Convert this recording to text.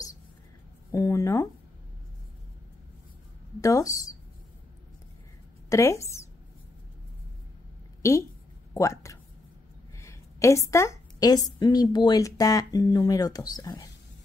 1, 2, 3 y 4. Esta es mi vuelta número 2. A ver.